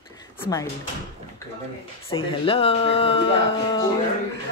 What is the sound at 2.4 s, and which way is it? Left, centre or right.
Speech, left.